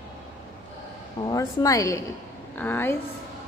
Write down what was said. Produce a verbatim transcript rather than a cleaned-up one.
और smiling eyes.